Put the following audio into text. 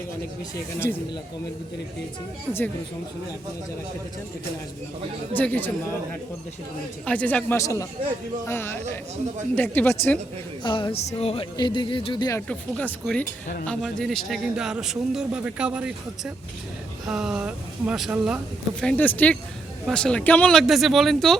অনেক বেশি, এখানে আলহামদুলিল্লাহ কমের ভিতরে পেয়েছি। কোনো সমস্যা নেই। আপনারা যারা খেতে চান এখানে আসবেন। জি, কিছু। মাওয়াঘাট পদ্মা সেতুর নিচে। আচ্ছা যাক, মাশাল্লাহ। দেখতে পাচ্ছেন। সো এদিকে যদি একটু ফোকাস করি, আমার জিনিসটা কিন্তু আরও সুন্দরভাবে কাভারিং হচ্ছে। মাশাল্লাহ, খুব ফ্যান্টাস্টিক মাশাল্লাহ। কেমন লাগতেছে বলেন তো?